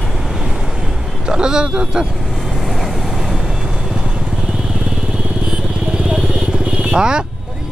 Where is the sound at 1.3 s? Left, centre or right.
Centre.